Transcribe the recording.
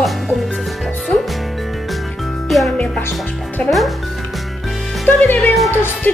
Gumica za kosu. I ona mi je baš, baš potrebna. To bi da je bilo to što se